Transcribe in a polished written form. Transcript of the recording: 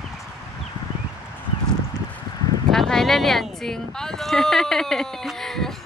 Khanghai le Lianching. Hello.